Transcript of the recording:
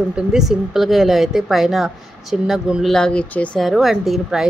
ఉంటుంది. సింపుల్గా ఇలా అయితే పైన చిన్న గుండ్లులాగా ఇచ్చేసారు. అండ్ దీని ప్రైస్